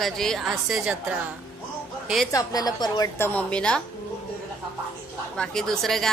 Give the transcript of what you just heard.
हास्य जत्रा हेच आपल्याला परवडतं मम्मी ना, बाकी दुसरं काय.